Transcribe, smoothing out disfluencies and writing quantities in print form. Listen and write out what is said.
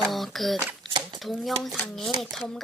그 동영상에 덤.